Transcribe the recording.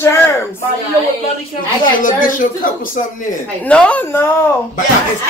Germs. You know what bloody count? Get your cup or something in. No, no. But it's